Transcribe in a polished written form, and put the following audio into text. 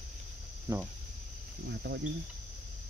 ណ៎ អាតូចហ្នឹង។